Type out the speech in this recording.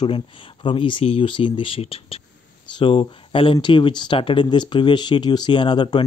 Student from ECE you see in this sheet. So L&T, which started in this previous sheet, you see another 20.